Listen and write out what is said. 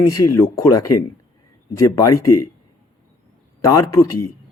জিনিসই লক্ষ্য রাখেন যে বাড়িতে তার প্রতি।